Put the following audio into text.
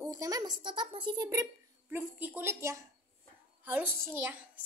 Ultimate masih tetap masih fabric, belum di kulit ya. Halus sini ya.